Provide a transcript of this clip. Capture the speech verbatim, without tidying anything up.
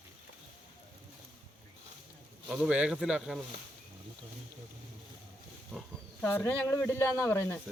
അത് വേഗത്തിലാക്കാനുള്ള സാറിനെ ഞങ്ങൾ വിടില്ല എന്നാ പറയുന്നത്.